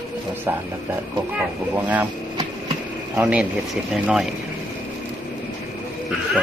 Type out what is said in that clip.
บ่สานแล้วก็กกข้าวก็บ่งาม เอาเน้นเฮ็ดเส้นน้อยๆ กิน